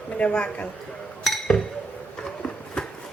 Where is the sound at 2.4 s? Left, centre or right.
Centre.